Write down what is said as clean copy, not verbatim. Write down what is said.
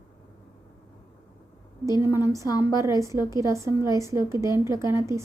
దీన్ని మనం సాంబార్ రైస్లోకి, రసం రైస్లోకి, దేంట్లోకైనా.